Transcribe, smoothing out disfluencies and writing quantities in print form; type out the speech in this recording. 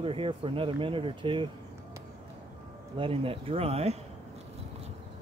Here for another minute or two, letting that dry.